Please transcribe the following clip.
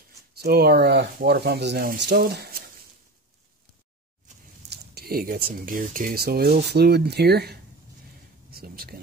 So our water pump is now installed. Okay, got some Gearcase oil fluid here. So I'm just going